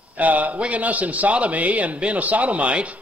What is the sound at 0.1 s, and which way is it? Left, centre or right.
A man's voice, right.